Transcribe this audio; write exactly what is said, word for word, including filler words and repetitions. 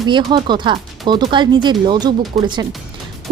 বিয়ে হওয়ার কথা। গতকাল নিজের লজও বুক করেছেন।